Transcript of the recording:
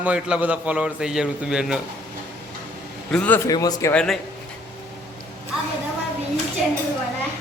એટલા બધા ફોલોવર થઈ ગયા ઋતુબેન. ઋતુ તો ફેમસ કહેવાય નહીં? આ બધા મારા બીજી ચેનલ વાળા.